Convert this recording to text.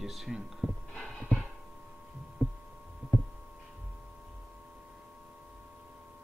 Sink.